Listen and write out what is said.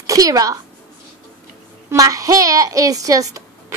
Kira. My hair is just.